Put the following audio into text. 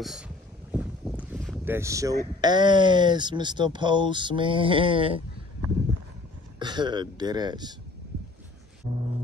That's your ass, Mr. Postman. Dead ass.